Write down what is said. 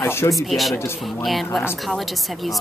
I showed you data just from one And what oncologists have used.